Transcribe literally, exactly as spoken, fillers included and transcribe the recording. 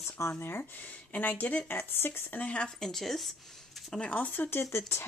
On there, and I did it at six and a half inches, and I also did the